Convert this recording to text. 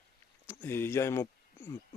І я йому.